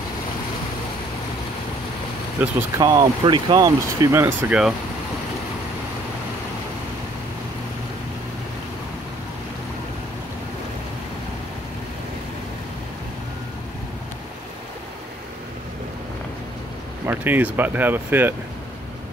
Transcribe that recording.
This was calm, pretty calm just a few minutes ago. Martini's about to have a fit.